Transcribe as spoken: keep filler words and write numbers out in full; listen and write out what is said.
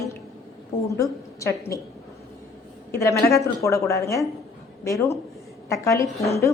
பூண்டு சட்னி. இதில் மிளகாத்தூள் போடக்கூடாதுங்க, வெறும் தக்காளி பூண்டு.